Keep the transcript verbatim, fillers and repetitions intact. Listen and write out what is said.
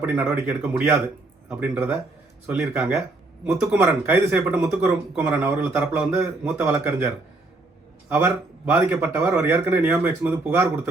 நடவடிக்கை எடுக்க முடியாது அப்படின்றத சொல்லியிருக்காங்க. முத்துக்குமரன், கைது செய்யப்பட்ட முத்துக்குமரன் அவர்கள் தரப்பில் வந்து மூத்த வழக்கறிஞர், அவர் பாதிக்கப்பட்டவர். அவர் ஏற்கனவே நியோமேக்ஸ் மீது புகார் கொடுத்து.